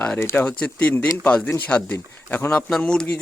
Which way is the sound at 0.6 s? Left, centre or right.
Centre.